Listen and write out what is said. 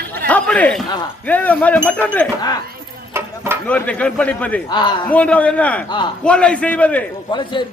அப்படி மற்றொன்று இன்னொருத்தை கற்பழிப்பது. மூன்றாவது என்ன? கொலை செய்வது. கொலை செய்வது.